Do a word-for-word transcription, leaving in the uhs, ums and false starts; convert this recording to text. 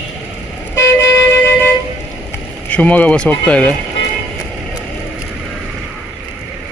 Shivamogga bus ಹೋಗ್ತಾ ಇದೆ.